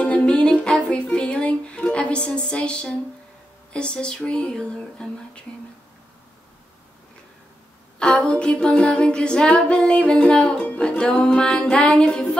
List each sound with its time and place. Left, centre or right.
0.0 s music: centre
8.3 s music: centre